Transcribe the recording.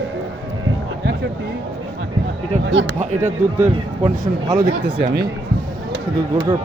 এটার দুধের কন্ডিশন ভালো দেখতেছি আমি, কিন্তু গরুটার।